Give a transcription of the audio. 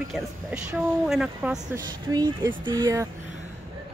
Weekend special, and across the street is the